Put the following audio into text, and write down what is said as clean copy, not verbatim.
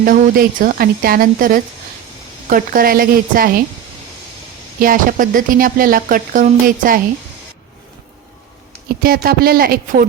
होऊ द्यायचं आणि त्यानंतरच कट करायला घ्यायचं आहे. या अशा पद्धतीने आपल्याला कट करून घ्यायचं आहे. इथे आता आपल्याला एक फोड.